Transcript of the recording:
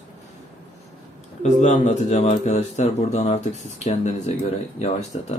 Hızlı anlatacağım arkadaşlar. Buradan artık siz kendinize göre yavaşlatarak.